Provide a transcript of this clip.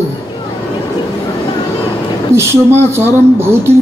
विश्वमा चरम भौतिक।